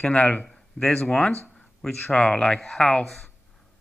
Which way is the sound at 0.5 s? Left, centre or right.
Centre.